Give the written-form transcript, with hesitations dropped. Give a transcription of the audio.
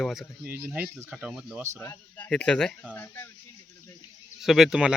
देवाचं काय? नियोजन आहे इथलंच, खटावमधलं वासरू आहे. इथलंच आहे. हा. शुभेच्छा तुम्हाला.